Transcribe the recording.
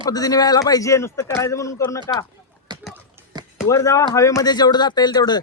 पद्धतीने व्हायला पाहिजे, नुसतं करायचं म्हणून करू नका. वर जावा हवेमध्ये जेवढं जाता येईल तेवढं.